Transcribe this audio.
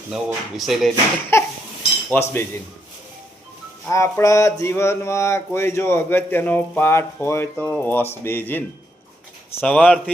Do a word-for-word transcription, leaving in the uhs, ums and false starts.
નવો વિષય લઈને, વોશ બેઝિન. આપણા જીવનમાં કોઈ જો અગત્યનો પાઠ હોય તો વોશ બેઝિન. સવારથી.